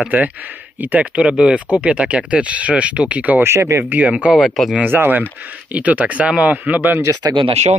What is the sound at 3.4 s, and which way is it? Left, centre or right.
Speech, right.